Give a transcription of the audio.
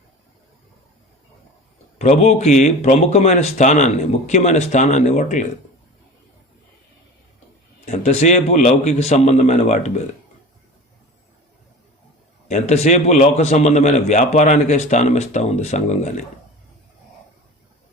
ప్రభువుకి ప్రముఖమైన స్థానాన్ని, ముఖ్యమైన స్థానాన్ని ఇవ్వట్లేదు. ఎంతసేపు లౌకిక సంబంధమైన వాటి మీద, ఎంతసేపు లోక సంబంధమైన వ్యాపారానికే స్థానం ఇస్తూ ఉంది సంఘంగానే.